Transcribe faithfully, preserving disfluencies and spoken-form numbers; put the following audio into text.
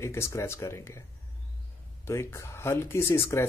एक स्क्रैच करेंगे। तो एक हल्की सी स्क्रैच।